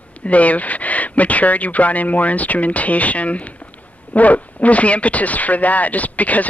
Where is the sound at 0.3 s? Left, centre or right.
Left.